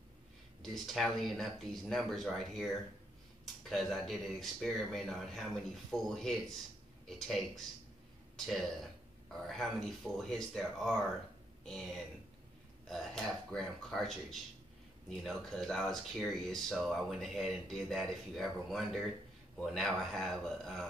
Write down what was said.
Just tallying up these numbers right here, because I did an experiment on how many full hits it takes to, or how many full hits there are in a half gram cartridge, you know, because I was curious, so I went ahead and did that. If you ever wondered, well, now I have a